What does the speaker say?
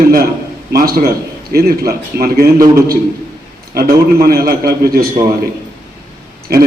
Master గారు ఏంది ఇట్లా మనకేం డౌట్ వచ్చింది, ఆ డౌట్ని మనం ఎలా క్లారిఫై చేసుకోవాలి అని.